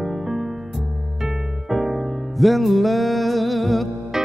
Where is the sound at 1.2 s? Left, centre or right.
Centre.